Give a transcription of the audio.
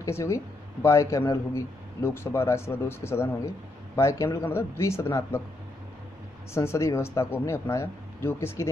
कैसी होगी? बाइकैमरल होगी। लोकसभा राज्यसभा दो इसके सदन होंगे। बाइकैमरल का मतलब द्विसदनात्मक संसदीय व्यवस्था को हमने अपनाया, जो किसकी?